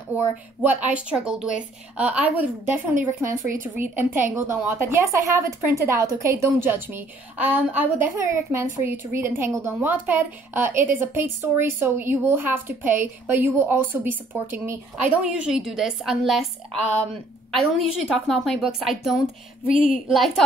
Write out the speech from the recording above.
Or what I struggled with, I would definitely recommend for you to read Entangled on Wattpad. Yes, I have it printed out, okay? Don't judge me. I would definitely recommend for you to read Entangled on Wattpad. It is a paid story, so you will have to pay, but you will also be supporting me. I don't usually do this unless I don't usually talk about my books. I don't really like talking.